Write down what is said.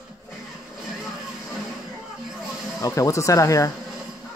Okay, what's the setup here?